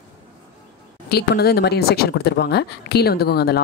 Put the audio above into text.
Click பண்ணதும் இந்த மாதிரி இன்ஸ்ட்ரக்ஷன் கொடுத்துருப்பாங்க. கீழே வந்துக்கோங்க. அந்த.